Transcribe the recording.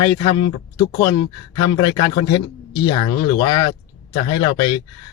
ทำทุกคนทำรายการคอนเทนต์อีหยังหรือว่าจะให้เราไป